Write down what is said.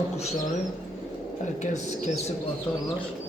Kuşları herkes kesip atarlar.